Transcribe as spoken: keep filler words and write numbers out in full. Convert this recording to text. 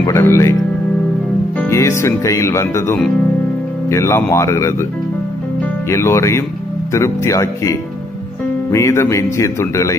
பயன்படவில்லை. இயேசுவின் கையில் வந்ததும் எல்லாம் மாறுகிறது. எல்லோரையும் திருப்தியாக்கி மீதம் எஞ்சிய துண்டுகளை.